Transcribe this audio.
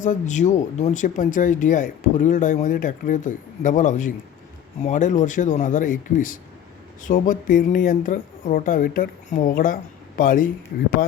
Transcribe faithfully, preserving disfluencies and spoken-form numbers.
जिओ दोनशे पंचेचाळीस D I four wheel ड्राईव्हमध्ये tractor येतो आहे, double housing, model वर्ष दोन हजार एकवीस. सोबत पेरणी यंत्र, रोटावेटर, मोगडा, पाळी, विपास.